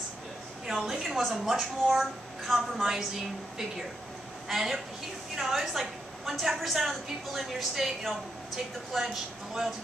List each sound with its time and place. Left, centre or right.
0.7 s a woman's voice: centre
4.5 s a woman's voice: centre
8.9 s a woman's voice: centre